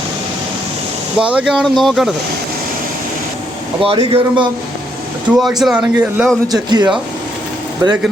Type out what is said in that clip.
അപ്പോൾ അതൊക്കെയാണ് നോക്കേണ്ടത്. അപ്പോൾ അടി കയറുമ്പം 2 ആക്സിലാണെങ്കിൽ എല്ലാം ഒന്ന് ചെക്ക് ചെയ്യുക. ബ്രേക്കിന്റെ.